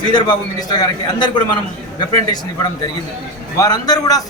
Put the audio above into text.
Sridhar Babu minister గారికి అందరు కూడా మనం రిప్రజెంటేషన్ ఇవ్వడం జరిగింది. వారందరూ కూడా.